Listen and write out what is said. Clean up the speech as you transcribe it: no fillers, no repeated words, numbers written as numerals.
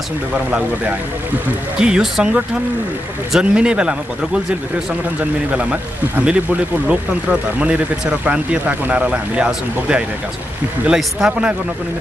व्यवहारमा लागू गर्दै आयौँ कि यो सङ्गठन जन्मिने बेलामा, भद्रगोल जेलभित्र यो सङ्गठन जन्मिने बेलामा हामीले बोलेको लोकतन्त्र, धर्मनिरपेक्ष र प्रान्तीयताको नारालाई हामीले आजसम्म बोक्दै आइरहेका छौँ। यसलाई स्थापना गर्नको निमित्त।